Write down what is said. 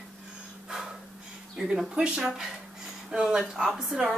You're going to push up and lift opposite arm.